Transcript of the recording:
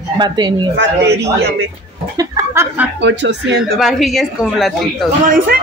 Batería. Batería, ve. 800. Vajillas con platitos. ¿Cómo dice?